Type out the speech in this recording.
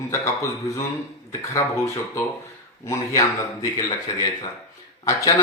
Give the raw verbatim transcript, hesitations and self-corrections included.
तुमचा कापूस भिजून ते खराब होऊ शकतो, म्हणून ही अंदाज देखील लक्षात घ्यायचा. अचानक.